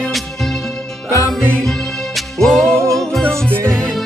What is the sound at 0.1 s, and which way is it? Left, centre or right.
Music, centre.